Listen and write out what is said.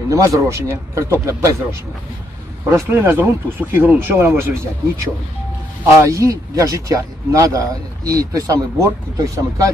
Нема зрошення, картопля без зрошення. Рослина з ґрунту, сухий ґрунт, що вона може взяти? Нічого. А їй для життя треба і той самий бор, і той самий кальцій.